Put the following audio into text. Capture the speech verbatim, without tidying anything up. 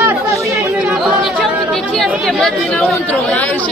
De ce, de ce ați chemat? Dinăuntru.